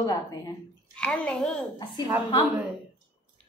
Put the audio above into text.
आते हैं। हम नहीं, सिर्फ हम।